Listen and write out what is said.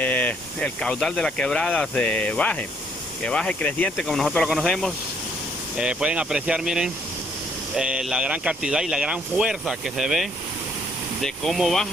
El caudal de la quebrada se baje, que baje creciente como nosotros lo conocemos. Pueden apreciar, miren, la gran cantidad y la gran fuerza que se ve de cómo baja.